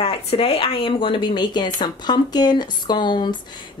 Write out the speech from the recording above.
Today I am going to be making some pumpkin scones.